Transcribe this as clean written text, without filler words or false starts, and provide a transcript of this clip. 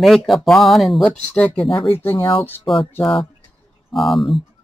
Makeup on and lipstick and everything else, but